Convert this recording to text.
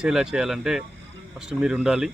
చేయాలంటే ఫస్ట్ మీరు ఉండాలి.